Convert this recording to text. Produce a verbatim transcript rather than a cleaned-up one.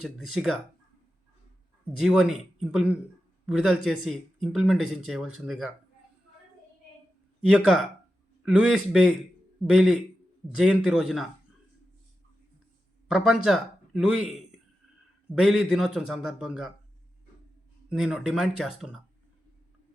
దిశగా జీవోని ఇంప్లి విడుదల చేసి ఇంప్లిమెంటేషన్ చేయవలసిందిగా ఈ యొక్క లూయిస్ బె బ్రెయిలీ జయంతి రోజున, ప్రపంచ లూయి బెయిలీ దినోత్సవం సందర్భంగా నేను డిమాండ్ చేస్తున్నా.